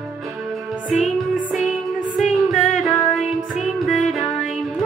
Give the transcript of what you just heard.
Sing, sing, sing the rhyme, sing the rhyme.